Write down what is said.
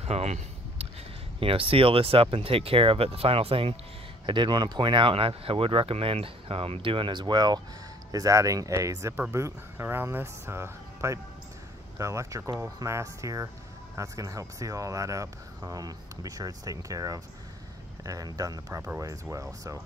You know, seal this up and take care of it. The final thing I did want to point out, and I would recommend doing as well, is adding a zipper boot around this pipe, the electrical mast here. That's going to help seal all that up. Be sure it's taken care of and done the proper way as well. So.